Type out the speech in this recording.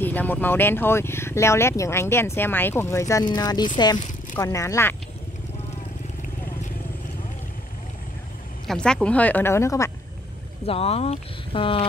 Chỉ là một màu đen thôi, leo lét những ánh đèn xe máy của người dân đi xem còn nán lại. Cảm giác cũng hơi ớn ớn đó các bạn. Gió.